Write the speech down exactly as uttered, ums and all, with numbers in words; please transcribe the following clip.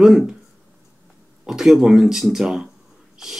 어떻게 보면 진짜.